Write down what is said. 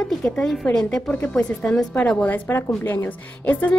Etiqueta diferente porque pues esta no es para boda, es para cumpleaños. Esta es la